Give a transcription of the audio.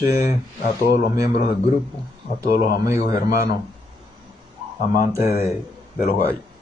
A todos los miembros del grupo, a todos los amigos y hermanos amantes de los gallos.